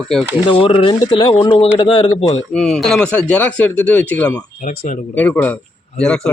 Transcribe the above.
Okay okay இந்த ஒரு ரெண்டுத்துல ஒன்று உங்ககிட்ட தான் இருக்க போகுது. நம்ம சார் ஜெராக்ஸ் எடுத்துட்டு வச்சுக்கலாமா? ஜெராக்ஸ் எடுக்கக்கூடாது. எடுக்கக்கூடாது ஜெராக்ஸ்.